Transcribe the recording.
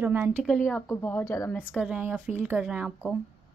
Romantically आपको बहुत ज़्यादा मिस कर रहे हैं या फील कर रहे हैं आपको।